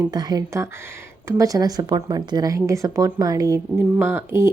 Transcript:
ಅಂತ ಹೇಳ್ತಾ, ತುಂಬ ಚೆನ್ನಾಗಿ ಸಪೋರ್ಟ್ ಮಾಡ್ತಿದ್ದೀರಾ. ಹೀಗೆ ಸಪೋರ್ಟ್ ಮಾಡಿ. ನಿಮ್ಮ ಈ.